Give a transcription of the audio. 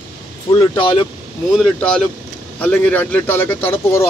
ഫുള്ളിട്ടാലും 3-ലിട്ടാലും അല്ലെങ്കിൽ 2-ലിട്ടാലൊക്കെ തണുപ്പ് കുറവാണ്.